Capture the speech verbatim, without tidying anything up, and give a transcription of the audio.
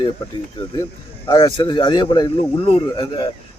செய்யப்பட்டிருக்கிறது. ஆக சரி, அதே போல் இன்னும் உள்ளூர் அந்த.